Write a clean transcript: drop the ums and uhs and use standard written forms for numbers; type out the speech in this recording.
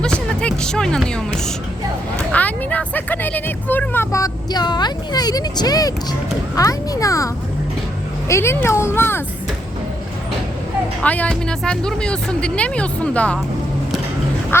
Şimdi tek kişi oynanıyormuş. Almina sakın elini vurma bak ya. Almina elini çek. Almina. Elinle olmaz. Ay Almina sen durmuyorsun, dinlemiyorsun da.